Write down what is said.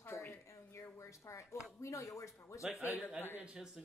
Part and your worst part. Well, we know your worst part. What's your favorite part? I didn't get a chance to.